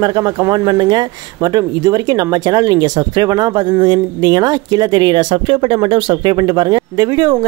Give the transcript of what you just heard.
மறக்காமல் கமெண்ட் பண்ணுங்கள். மற்றும் இது வரைக்கும் நம்ம சேனல் நீங்கள் சப்ஸ்கிரைப் பண்ணாமல் பார்த்துருந்தீங்கன்னா கீழே தெரிகிற சப்ஸ்கிரைப் பட்டன் மட்டும் சப்ஸ்கிரைப் பண்ணிட்டு பாருங்கள். இந்த வீடியோ உங்கள்